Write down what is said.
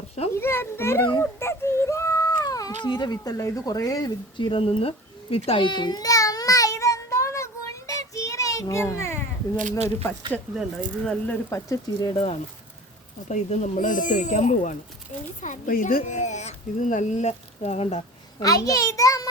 വർഷം ചീര വിത്തല്ല, ഇത് കുറേ ചീര നിന്ന് വിത്തായിപ്പോയി. ഇത് നല്ലൊരു പച്ച ഇതുണ്ട്, ഇത് നല്ലൊരു പച്ച ചീരയുടേതാണ്. അപ്പോൾ ഇത് നമ്മൾ എടുത്ത് വെക്കാൻ പോവാണ്. അപ്പോൾ ഇത് നല്ല കണ്ട.